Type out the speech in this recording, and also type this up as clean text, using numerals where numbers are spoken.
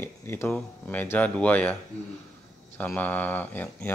Itu meja dua ya. Sama yang.